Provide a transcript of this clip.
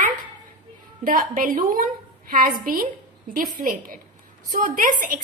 And the balloon has been deflated. So this